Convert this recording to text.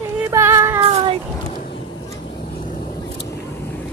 Bye.